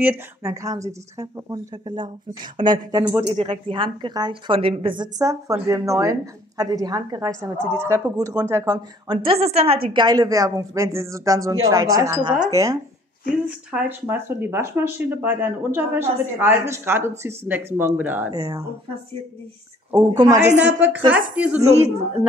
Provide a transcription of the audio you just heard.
Und dann kam sie die Treppe runtergelaufen. Und dann wurde ihr direkt die Hand gereicht von dem Besitzer, von dem Neuen, hat ihr die Hand gereicht, damit sie die Treppe gut runterkommt. Und das ist dann halt die geile Werbung, wenn sie dann so ein Kleidchen anhat, gell? Dieses Teil schmeißt du in die Waschmaschine bei deiner Unterwäsche mit 30 Grad und ziehst du nächsten Morgen wieder an. Ja. Und passiert nichts. Oh, guck mal, Keiner begreift diese Lumpen.